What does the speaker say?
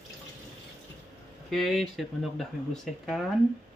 Okey, sirip manuk dah kami bersihkan.